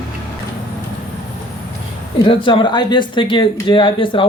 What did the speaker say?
এটা হচ্ছে আমার আইপিএস থেকে যে আইপিএস।